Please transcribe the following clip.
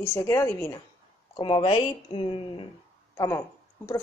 Y se queda divina. Como veis, vamos, un